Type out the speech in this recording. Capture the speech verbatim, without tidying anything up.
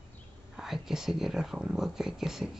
Hay que seguir el rumbo, que hay que seguir.